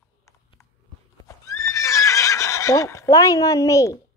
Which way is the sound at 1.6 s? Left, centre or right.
Centre.